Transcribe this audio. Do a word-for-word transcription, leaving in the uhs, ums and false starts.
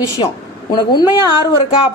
விஷயம். உனக்கு உண்மையா ஆர்வம் இருக்கா?